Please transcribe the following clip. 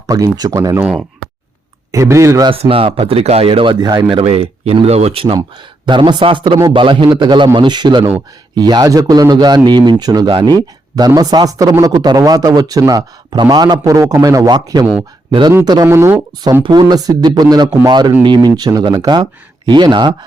అప్పగించుకొనెను. హెబ్రీయులకు రాసిన పత్రిక 7వ అధ్యాయం 28వ వచనం. ధర్మశాస్త్రము బలహీనత గల మనుష్యులను యాజకులనుగా నియమించును గాని ధర్మశాస్త్రమునకు తర్వాత వచ్చిన ప్రమాణపూర్వకమైన వాక్యము నిరంతరమును సంపూర్ణ సిద్ధి పొందిన కుమారుని నియమించెను గనక ఈయన